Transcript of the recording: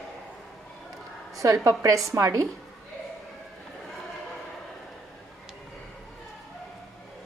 ಸ್ವಲ್ಪ ಪ್ರೆಸ್ ಮಾಡಿ.